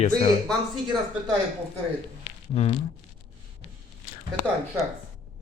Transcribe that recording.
Вам скільки раз питаю повторити? Питаю ще раз.